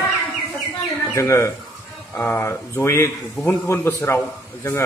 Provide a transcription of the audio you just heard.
जोङो जयै गुबुन गुबुन बोसोराव जोङो।